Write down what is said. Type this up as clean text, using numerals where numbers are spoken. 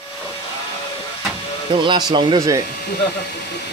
Don't last long, does it?